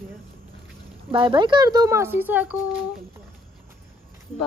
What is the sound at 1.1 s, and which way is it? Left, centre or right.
Speech, centre.